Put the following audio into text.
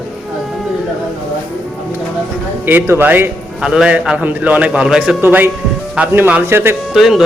আলহামদুলিল্লাহ ভাই, ভালো আছি। আপনি কেমন আছেন ভাই? এই তো ভাই, আল্লাহ আলহামদুলিল্লাহ অনেক ভালো লাগছে। তো ভাই, আপনি মালয়েশিয়াতে কতদিন?